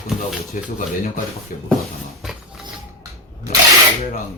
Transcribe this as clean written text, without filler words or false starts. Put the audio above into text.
끝나고 재수가 내년까지밖에 못 하잖아. 근데 올해랑.